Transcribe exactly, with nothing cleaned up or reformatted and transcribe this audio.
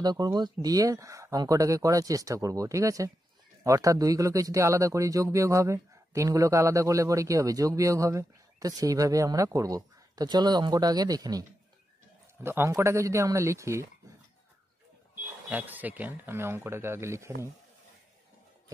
করব, দিয়ে অঙ্কটাকে করার চেষ্টা করব, ঠিক আছে? অর্থাৎ দুইগুলোকে যদি আলাদা করি যোগ বিয়োগ হবে, তিনগুলোকে আলাদা করলে পরে কী হবে? যোগ বিয়োগ হবে। তো সেইভাবে আমরা করব। তো চলো অঙ্কটা আগে দেখে নিই। তো অঙ্কটাকে যদি আমরা লিখি, এক সেকেন্ড, আমি অঙ্কটাকে আগে লিখে নিই।